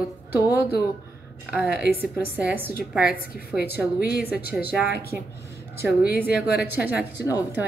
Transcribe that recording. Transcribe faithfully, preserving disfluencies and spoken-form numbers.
Todo uh, esse processo de partes que foi a tia Luísa, a tia Jaque, tia Luísa e agora a tia Jaque de novo. Então,